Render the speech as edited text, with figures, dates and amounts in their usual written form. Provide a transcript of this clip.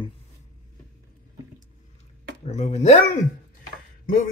Removing them. Moving.